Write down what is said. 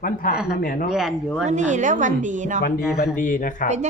วันพระนะแม่เนาะ แม่นอยู่ มื้อนี้แล้ววันดีเนาะ วันดีวันดีนะครับ เป็น